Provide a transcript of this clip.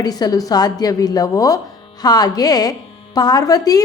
ಪಡಿಸಲು ಸಾಧ್ಯವಿಲ್ಲವೋ ಹಾಗೆ ಪಾರ್ವತಿ.